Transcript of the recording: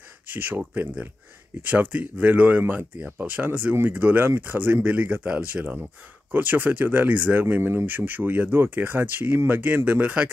שישרוק פנדל. הקשבתי ולא האמנתי. הפרשן הזה הוא מגדולי המתחזים בליגת העל שלנו. כל שופט יודע להיזהר ממנו משום שהוא ידוע כאחד שאם מגן במרחק